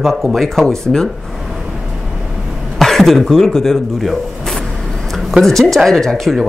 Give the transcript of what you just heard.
받고 막 이렇게 하고 있으면 아이들은 그걸 그대로 누려. 그래서 진짜 아이를 잘 키우려고.